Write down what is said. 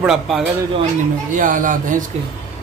बुढ़ापा आ गया जो जवानी में, ये हालात हैं इसके।